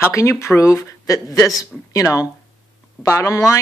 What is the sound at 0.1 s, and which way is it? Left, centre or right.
Speech, left.